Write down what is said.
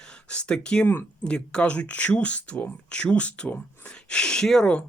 З таким, як кажуть, чувством, щиро.